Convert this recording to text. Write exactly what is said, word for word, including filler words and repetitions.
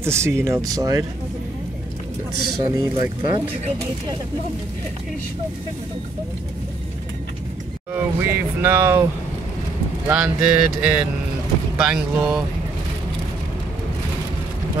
The scene outside. It's sunny like that. So we've now landed in Bangalore.